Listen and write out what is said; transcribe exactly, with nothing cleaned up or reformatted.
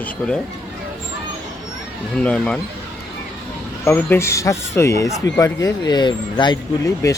বিশেষ করে ঘূর্ণায়মান, তবে বেশ সাশ্রয়ী। এসপি পার্কের রাইডগুলি বেশ।